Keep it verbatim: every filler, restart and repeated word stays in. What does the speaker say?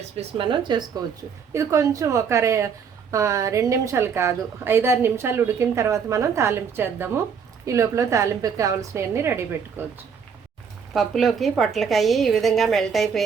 Recipes మనం చేసుకోవచ్చు. ఇది కొంచెం ఒక రెండు నిమిషాలు కాదు, ఐదారు నిమిషాలు ఉడికిన తర్వాత మనం తాలింపు చేద్దాము. ఈ లోపల తాలింపుకి కావాల్సినవన్నీ రెడీ పెట్టుకోవచ్చు. పప్పులోకి పొట్లకాయ ఈ విధంగా మెల్ట్ అయిపోయి.